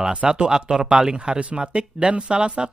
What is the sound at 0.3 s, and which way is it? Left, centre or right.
Speech, right.